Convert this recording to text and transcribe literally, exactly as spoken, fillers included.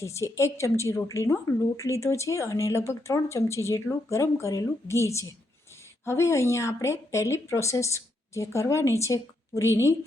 છે. એક ચમચી રોટલીનો લોટ લીધો છે અને લગભગ ત્રણ ચમચી જેટલું ગરમ કરેલું ઘી છે. હવે અહીંયા આપણે પહેલી પ્રોસેસ જે કરવાની છે પૂરીની.